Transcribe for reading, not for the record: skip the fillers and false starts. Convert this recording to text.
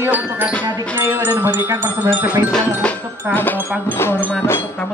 Yuk untuk adik-adiknya yuk, dan memberikan persembahan spesial untuk panggung kehormatan untuk tamu.